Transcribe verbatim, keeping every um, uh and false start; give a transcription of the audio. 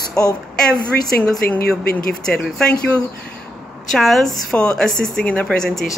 of every single thing you've been gifted with. Thank you, Charles, for assisting in the presentation.